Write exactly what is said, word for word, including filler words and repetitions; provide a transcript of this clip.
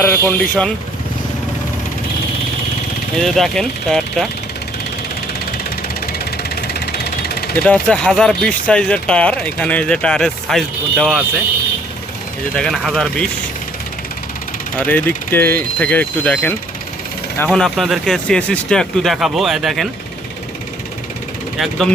টায়ারের কন্ডিশন এই যে দেখেন টায়ারটা, এটা হচ্ছে হাজার বিশ সাইজের টায়ার। এখানে এই যে টায়ারের সাইজ দেওয়া আছে, এই যে দেখেন হাজার বিশ। আর এই দিকটা থেকে একটু দেখেন। এখন আপনাদেরকে চেসিসটা একটু দেখাবো। এই দেখেন একদম।